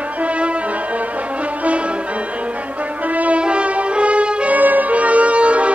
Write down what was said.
(no speech)